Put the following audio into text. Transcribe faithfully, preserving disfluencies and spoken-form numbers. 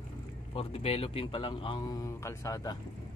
For developing pa lang ang kalsada.